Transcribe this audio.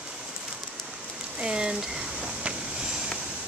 And